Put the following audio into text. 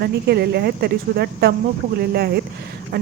केलेले आहेत तरीसुद्धा टम्म फुगलेले आहेत. आणि